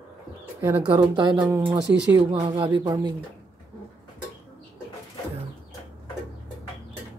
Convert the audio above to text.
Kaya nagkaroon tayo ng mga sisiw, mga kahabi farming. Ayan.